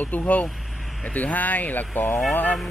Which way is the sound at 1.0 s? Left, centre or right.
Left.